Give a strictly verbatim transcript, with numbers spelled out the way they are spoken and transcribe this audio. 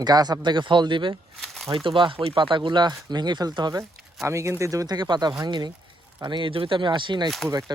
গাছ আপনাকে ফল দিবে, হয়তোবা ওই পাতাগুলা ভেঙে ফেলতে হবে। আমি কিন্তু এই জমি থেকে পাতা ভাঙিনি, মানে এই জমিতে আমি আসি নাই খুব একটা।